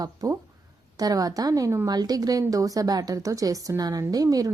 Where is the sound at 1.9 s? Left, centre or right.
Right.